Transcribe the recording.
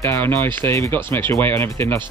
Down nicely. We've got some extra weight on everything last